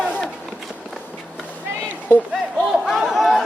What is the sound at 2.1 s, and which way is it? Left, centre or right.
Speech, left.